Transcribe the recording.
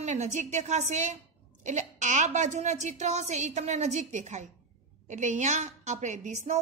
તમને નજીક દેખાશે, એટલે આ બાજુના ચિત્ર હશે એ તમને નજીક દેખાય, એટલે અહીંયા આપણે ધીસનો.